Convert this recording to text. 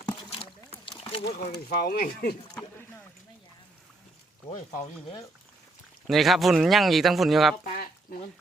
พวกคนเฝ้าแม่ง โอ้ยเฝ้าอยู่แล้ว นี่ครับฝุ่นยั่งอีกตั้งฝุ่นอยู่ครับ ปลา